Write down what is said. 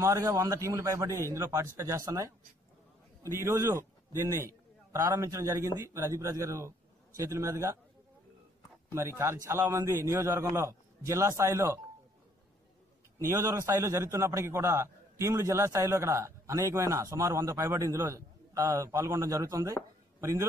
సుమారుగా 100 టీములు పైబడి ఇందులో పార్టిసిపేట్ చేస్తున్నాయి. మరి ఈ రోజు దీన్ని ప్రారంభించడం జరిగింది. మరి అదీప్ రాజు గారు చేతుల మీదుగా. మరి చాలా మంది నియోజకవర్గంలో జిల్లా స్థాయిలో, నియోజకవర్గ స్థాయిలో జరుగుతున్నప్పటికీ కూడా టీములు జిల్లా స్థాయిలో ఇక్కడ అనేకమైన సుమారు 100 పైబడి ఇందులో పాల్గొనడం జరుగుతుంది. మరి ఇందులో.